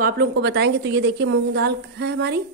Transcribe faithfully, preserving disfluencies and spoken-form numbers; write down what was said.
आप लोगों को बताएंगे। तो ये देखिए मूंग दाल है हमारी।